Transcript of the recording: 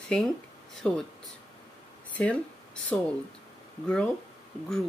Think, thought. Sell, sold. Grow, grew.